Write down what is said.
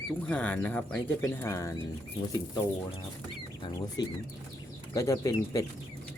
ลูกห่านนะครับ อันนี้จะเป็นห่านหัวสิงโตนะครับห่านหัวสิง ก็จะเป็นเป็ด